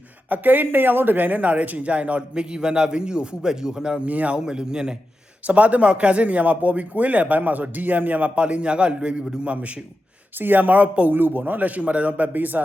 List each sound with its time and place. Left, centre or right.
0.3 s speech: right; by 4.1 s centre
4.1 s speech: right
4.4 s a man's voice: centre
5.5 s speech: right
10.3 s speech: right